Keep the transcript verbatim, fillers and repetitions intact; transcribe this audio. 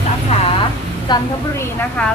สาขาจันทบุรีนะคะ